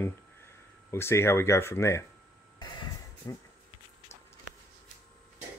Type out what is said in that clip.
We'll see how we go from there.